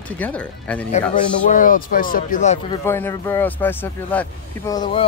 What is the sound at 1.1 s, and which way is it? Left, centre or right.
A man's voice, left.